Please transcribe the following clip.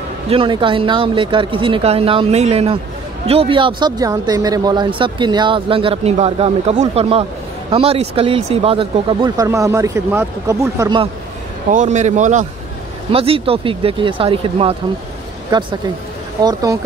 जिन्होंने कहा है नाम लेकर, किसी ने कहा है नाम नहीं लेना, जो भी आप सब जानते हैं मेरे मौला, इन सब की न्याज लंगर अपनी बारगाह में कबूल फरमा। हमारी इस कलील सी इबादत को कबूल फरमा, हमारी खिदमात को कबूल फरमा और मेरे मौला मज़ीद तौफीक दे कि ये सारी खिदमात हम कर सकें। औरतों।